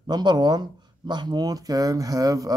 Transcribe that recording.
Number 1، محمود can have.